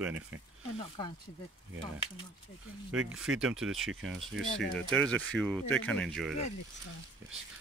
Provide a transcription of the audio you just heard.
Anything. They're not going to the Yeah. We feed them to the chickens. You see that there is a few, they can enjoy that. Yes.